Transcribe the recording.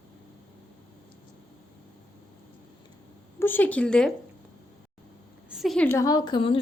Bu şekilde sihirli halkamın